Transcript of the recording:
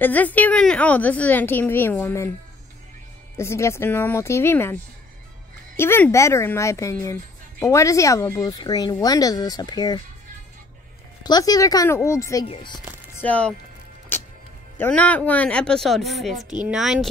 Is this even... Oh, this isn't TV Woman. This is just a normal TV Man. Even better, in my opinion. But why does he have a blue screen? When does this appear? Plus, these are kind of old figures. So, they're not when episode 59